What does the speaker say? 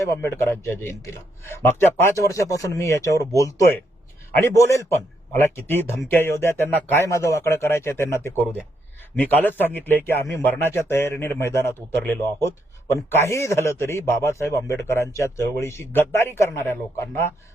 आंबेडकरांच्या जयंतीला. मागच्या 5 वर्षापासून मी याच्यावर बोलतोय आणि बोलेल पण. मला किती धमक्या येऊ द्या, त्यांना काय माझं वाकडं करायचंय त्यांना ते करू द्या. मी कालच सांगितले की आम्ही मरणाच्या तयारीने मैदानात उतरलेलो आहोत, पण काहीही झालं तरी बाबासाहेब आंबेडकरांच्या चळवळीशी गद्दारी करणाऱ्या लोकांना.